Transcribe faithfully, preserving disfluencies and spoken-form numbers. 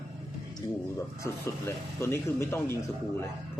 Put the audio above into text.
อยู่แบบสุดๆเลย ตัวนี้คือไม่ต้องยิงสกรูเลย